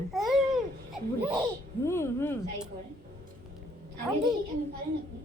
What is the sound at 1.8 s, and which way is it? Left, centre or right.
Speech, centre.